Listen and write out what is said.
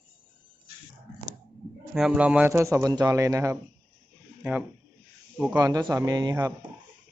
นะครับเรามาทดสอบบนจอเลยนะครับ นะครับ อุปกรณ์ทดสอบมีนี้ครับ